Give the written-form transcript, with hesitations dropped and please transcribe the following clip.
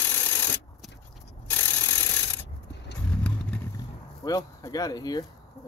Well, I got it here.